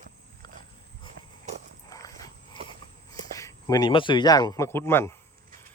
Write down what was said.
มื้อนี้มาซื้อย่างมาขุดมัน